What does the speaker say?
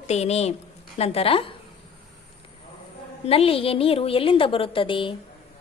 ನಂತರ ನಲ್ಲಿಗೆ ನೀರು ಎಲ್ಲಿಂದ ಬರುತ್ತದೆ?